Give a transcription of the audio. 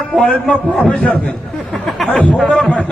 કોલેજમાં પ્રોફેસર છે. હવે છોકરા.